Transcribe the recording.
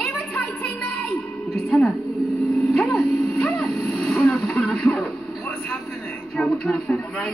Irritating me! Just tell her. Tell her. Tell her. What's happening?